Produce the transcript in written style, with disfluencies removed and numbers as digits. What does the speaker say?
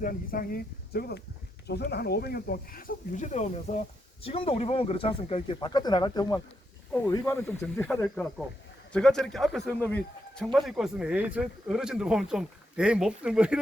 대한 이상이 적어도 조선 한 500년 동안 계속 유지되어 오면서 지금도 우리 보면 그렇지 않습니까? 이렇게 바깥에 나갈 때 보면 꼭 의관은 좀 정제해야 될 것 같고, 저같이 이렇게 앞에 선 놈이 청바지 입고 있으면 에이, 저 어르신들 보면 좀 에이 몹쓸 뭐 이런.